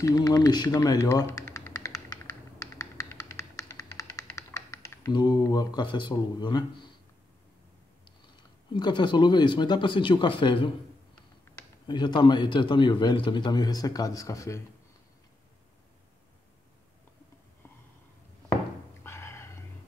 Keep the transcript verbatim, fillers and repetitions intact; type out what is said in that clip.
Uma mexida melhor no café solúvel, né? No café solúvel é isso, mas dá pra sentir o café, viu? Ele já tá, ele já tá meio velho, também tá meio ressecado esse café aí.